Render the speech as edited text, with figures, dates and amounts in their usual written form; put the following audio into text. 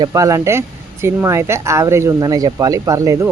చెప్పాలంటే సినిమా అయితే యావరేజ్ ఉందనే చెప్పాలి, పర్లేదు.